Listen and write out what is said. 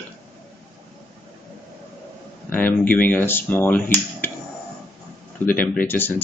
I am giving a small heat to the temperature sensor.